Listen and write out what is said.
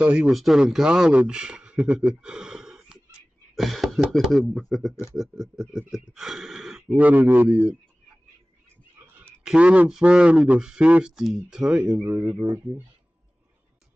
Thought he was still in college. What an idiot. Caleb Farley to 50, Titans rated rookie.